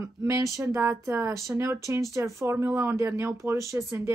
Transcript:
Mentioned that Chanel changed their formula on their nail polishes and they